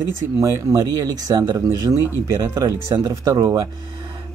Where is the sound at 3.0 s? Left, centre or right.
Right.